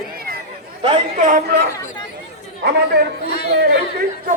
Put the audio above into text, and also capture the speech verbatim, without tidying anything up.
তাই তো আমরা আমাদের পূর্ব ঐতিহ্য।